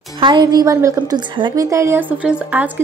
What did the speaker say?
Hi everyone, welcome to Jhalak with Idea. So friends, आज की